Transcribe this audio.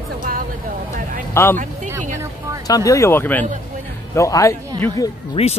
A while ago, but I'm thinking Tom Delia, welcome in. No, you could recently.